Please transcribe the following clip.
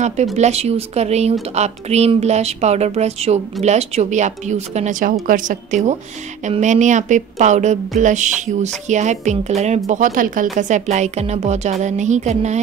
यहाँ पे blush use कर रही हूँ, तो आप cream blush, powder blush, जो भी आप यूज़ करना चाहो कर सकते हो। मैंने यहाँ पे powder blush use किया है पिंक कलर में। बहुत हल्का हल्का सा अप्लाई करना, बहुत ज़्यादा नहीं करना है।